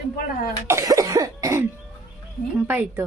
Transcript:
Pai to.